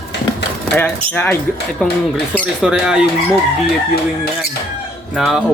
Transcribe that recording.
Kaya ay, itong sorry, yung move DFU wing na yan na.